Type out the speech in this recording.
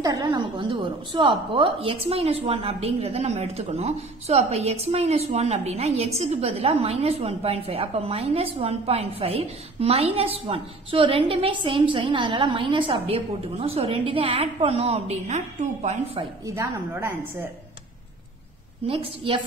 சென்டர்ல நமக்கு வந்து வரும். ஸோ அப்போ x minus 1 அப்படிங்கிறத நம்ம எடுத்துக்கணும். ஸோ அப்போ x minus 1 அப்படின்னா எக்ஸுக்கு பதிலாக -1.5. அப்போ -1.5 -1. ஸோ ரெண்டுமே சேம் சைன், அதனால மைனஸ் அப்படியே போட்டுக்கணும். ஸோ ரெண்டுத்தையும் ஆட் பண்ணோம் அப்படின்னா 2.5. இதான் நம்மளோட answer. Next F.